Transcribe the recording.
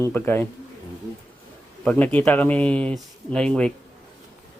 Pagkain. Pag nakita kami ngayong week,